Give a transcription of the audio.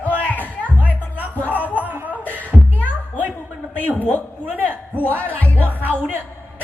เฮ้ย เฮ้ยมึงล็อกคอพ่อเขา เดี๋ยว เฮ้ยมึงมันตีหัวกูแล้วเนี่ย หัวอะไร หัวเข่าเนี่ย